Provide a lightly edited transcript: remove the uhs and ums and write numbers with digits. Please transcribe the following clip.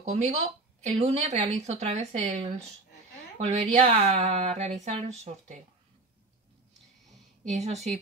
Conmigo el lunes realizo otra vez volvería a realizar el sorteo. Y eso sí,